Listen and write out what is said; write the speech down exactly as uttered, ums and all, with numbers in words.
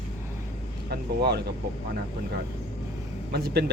คันบ่เว้านี่ก็บ่อันนั้นเพิ่นก็มันสิเป็น